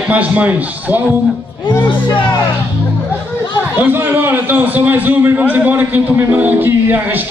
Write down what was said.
Mais mães, só há uma. Vamos lá embora então, só mais uma e vamos embora que eu estou mesmo aqui a arriscar.